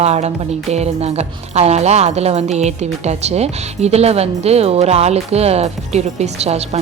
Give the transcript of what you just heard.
அடம் பண்ணிக்கிட்டே இருந்தாங்க. அதனால் அதில் வந்து ஏற்றி விட்டாச்சு. இதில் வந்து ஒரு ஆளுக்கு 50 ருபீஸ் சார்ஜ்.